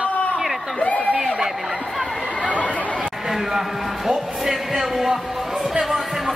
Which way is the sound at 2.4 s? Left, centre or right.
Left.